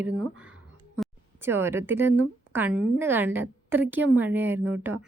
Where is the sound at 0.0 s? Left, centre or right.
Centre.